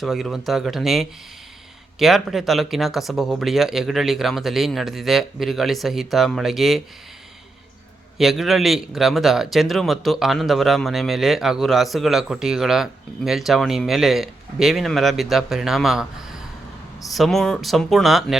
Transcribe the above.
ವಾಗಿರುವಂತಹ ಘಟನೆ ಕೆಆರ್ಪೇಟೆ ತಾಲೂಕಿನ ಕಸಬಾ ಹೋಬಳಿಯ ಹೆಗ್ಗಡಹಳ್ಳಿ ಗ್ರಾಮದಲ್ಲಿ ನಡೆದಿದೆ. ಬಿರುಗಾಳಿ ಸಹಿತ ಮಳೆಗೆ ಹೆಗ್ಗಡಹಳ್ಳಿ ಗ್ರಾಮದ ಚಂದ್ರು ಮತ್ತು ಆನಂದ್ ಅವರ ಮನೆ ಮೇಲೆ ಹಾಗೂ ರಾಸುಗಳ ಕೊಟ್ಟಿಗೆಗಳ ಮೇಲ್ಛಾವಣಿ ಮೇಲೆ ಬೇವಿನ ಮರ ಬಿದ್ದ ಪರಿಣಾಮ ಸಂಪೂರ್ಣ.